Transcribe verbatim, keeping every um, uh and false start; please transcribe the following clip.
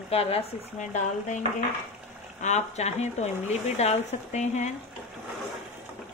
का रस इसमें डाल देंगे। आप चाहें तो इमली भी डाल सकते हैं।